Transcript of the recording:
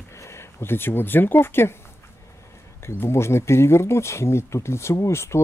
Вот эти вот зенковки, как бы можно перевернуть, иметь тут лицевую сторону.